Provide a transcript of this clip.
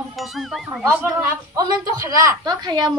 Kosom tokha. Obo na, omo tokha na. Tokha ya.